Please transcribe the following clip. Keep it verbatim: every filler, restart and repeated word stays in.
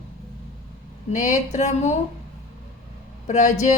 నేత్రము ప్రజ.